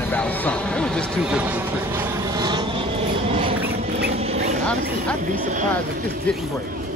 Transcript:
About something. It was just too good to be true. And honestly, I'd be surprised if this didn't break.